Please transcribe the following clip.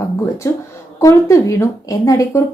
പങ്കുവച്ചു. കൊഴുത്തു വീണു എന്നടിക്കുറിപ്പ്.